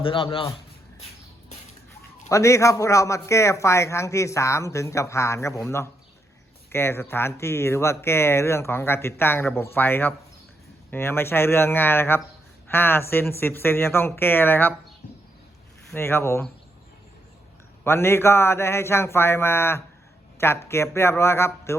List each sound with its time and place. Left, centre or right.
0.0 s a man's voice: centre
2.3 s a man's voice: centre
15.9 s a man's voice: centre
17.8 s a man's voice: centre